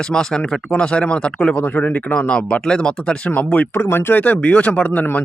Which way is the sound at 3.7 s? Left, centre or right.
Left.